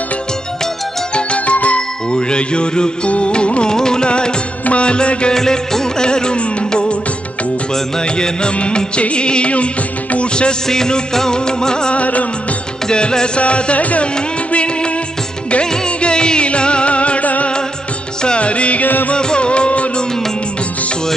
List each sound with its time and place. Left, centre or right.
1.1 s music: left
3.7 s carnatic music: centre
4.6 s music: left
5.3 s music: centre
8.0 s music: left
10.7 s music: centre
11.9 s music: left
12.8 s music: centre; by 17.5 s left
18.2 s music: left
19.1 s music: left